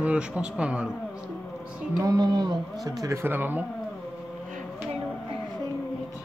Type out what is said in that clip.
Je pense pas, Malo. Non, non, non, non. C'est le téléphone à maman. Je vais lui dire.